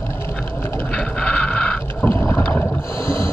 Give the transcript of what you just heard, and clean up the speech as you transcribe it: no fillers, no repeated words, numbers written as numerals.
(no speech)